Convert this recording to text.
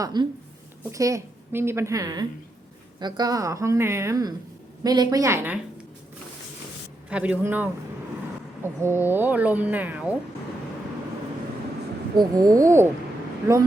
โอเค ไม่มีปัญหา แล้วก็ห้องน้ำไม่เล็กไม่ใหญ่นะ พาไปดูข้างนอก โอ้โห ลมหนาว โอ้โห ลม